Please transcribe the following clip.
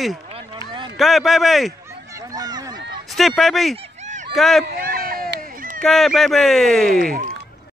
Run, run, run. Go, baby! Run, run, run. Step, baby! Go! Go, baby!